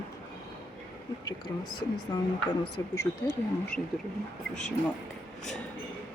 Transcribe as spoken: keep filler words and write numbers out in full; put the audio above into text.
І прикраси. Не знаю, напевно, це біжутерія, може, і дорогі, хороші марки.